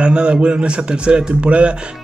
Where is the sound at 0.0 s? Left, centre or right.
Right.